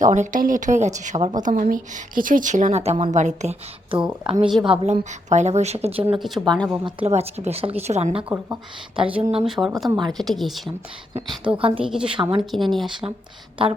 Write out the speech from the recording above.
অনেকটাই লেট হয়ে গেছে। সবার প্রথম আমি কিছুই ছিল না তেমন বাড়িতে, তো আমি যে ভাবলাম পয়লা বৈশাখের জন্য কিছু বানাবো, মতলব আজকে স্পেশাল কিছু রান্না করব, তার জন্য আমি সবার প্রথম মার্কেটে গিয়েছিলাম। তো ওখান থেকে কিছু সামান কিনে নিয়ে আসলাম। তার।